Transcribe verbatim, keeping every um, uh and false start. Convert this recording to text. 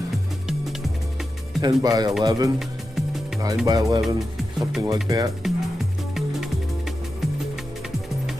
ten by eleven, nine by eleven, something like that.